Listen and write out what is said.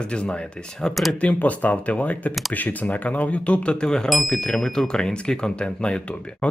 Дізнаєтесь. А перед тим поставте лайк та підпишіться на канал YouTube та Telegram, підтримуйте український контент на YouTube.